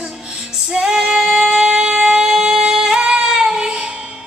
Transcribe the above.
Say.